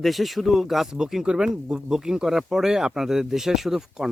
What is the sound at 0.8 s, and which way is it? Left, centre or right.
Speech, centre.